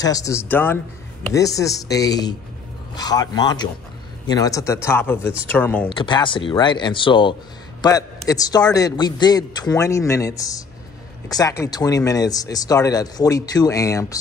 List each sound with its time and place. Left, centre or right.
0.0 s speech: centre
5.9 s speech: centre